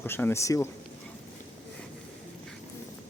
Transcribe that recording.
Ще не сіло.